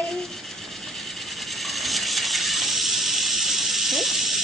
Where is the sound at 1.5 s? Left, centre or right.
Centre.